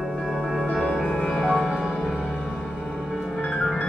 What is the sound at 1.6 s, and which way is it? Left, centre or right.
Music, centre.